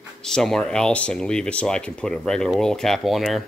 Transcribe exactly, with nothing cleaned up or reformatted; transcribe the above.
somewhere else and leave it so I can put a regular oil cap on there.